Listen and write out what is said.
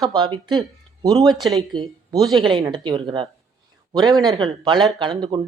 பாவித்து உருவச்சிலைக்கு பூஜைகளை நடத்தி வருகிறார். உறவினர்கள் பலர் கலந்து கொண்டு.